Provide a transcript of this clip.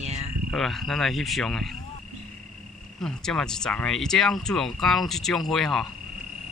好啊，咱来翕相的。这嘛一丛的，伊这样主要敢拢这种花吼。